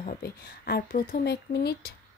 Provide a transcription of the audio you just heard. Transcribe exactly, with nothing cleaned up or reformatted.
হবে। আর প্রথম এক মিনিট।